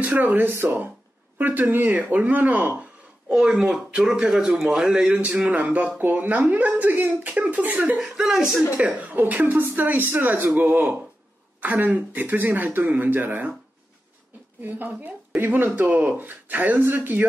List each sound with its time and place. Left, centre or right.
0.0 s speech: right
2.8 s speech: centre
5.1 s speech: right
8.0 s speech: centre
8.7 s speech: right
14.6 s speech: right